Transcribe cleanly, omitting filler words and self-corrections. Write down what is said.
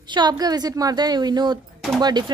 ಶಾಪ್ಗೆ ವಿಸಿಟ್ ಮಾಡಿದ್ರೆ ನೀವು ಇನ್ನೂ ತುಂಬ ಡಿಫ್ರೆಂಟ್.